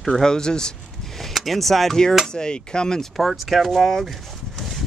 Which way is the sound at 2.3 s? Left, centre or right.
Centre.